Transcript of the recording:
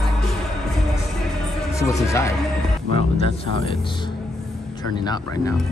See what's inside. Well, that's how it's turning out right now.